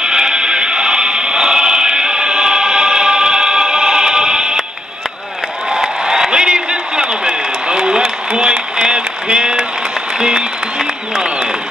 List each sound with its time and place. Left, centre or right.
0.0 s music: centre
6.3 s a sound: centre
10.1 s music: centre